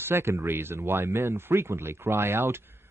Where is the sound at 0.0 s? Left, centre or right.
Right.